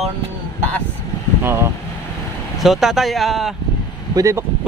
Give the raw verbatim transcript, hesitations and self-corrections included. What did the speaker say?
Taas. Oo. So tatay, ah, pwede ba